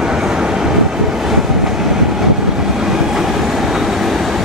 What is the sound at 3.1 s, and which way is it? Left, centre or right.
Train, centre.